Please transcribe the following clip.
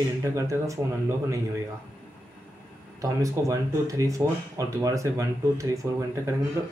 Enter करते हैं तो फ़ोन अनलॉक नहीं होएगा। तो हम इसको 1234 और दोबारा से 1234 को एंटर करेंगे, मतलब।